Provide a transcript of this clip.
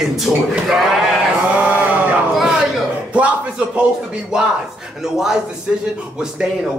Into it. Prophet's supposed to be wise, and the wise decision was staying away.